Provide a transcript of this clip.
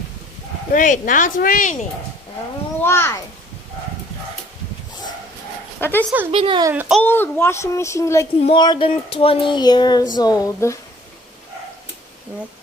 Great, now it's raining. I don't know why. But this has been an old washing machine, like more than 20 years old.